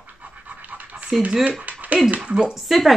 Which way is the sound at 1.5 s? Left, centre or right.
Right.